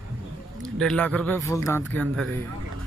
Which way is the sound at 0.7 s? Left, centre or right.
Centre.